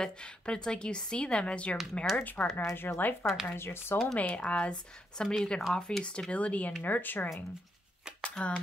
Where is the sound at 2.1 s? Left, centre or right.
Left.